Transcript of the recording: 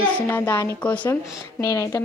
చేస్తున్నా. దానికోసం నేనైతే.